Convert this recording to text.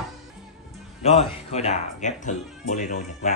Rồi, Khôi đã ghép thử bolero nhạc vàng.